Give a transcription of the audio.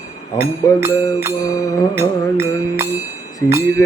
அம்பலவாணன். சீர.